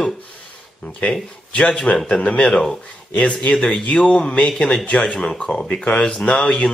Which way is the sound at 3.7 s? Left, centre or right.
Left.